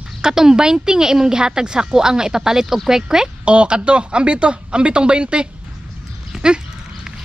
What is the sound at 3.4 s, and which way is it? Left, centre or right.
Speech, right.